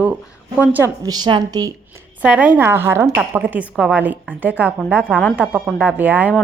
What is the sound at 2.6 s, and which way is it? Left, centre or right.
Speech, right.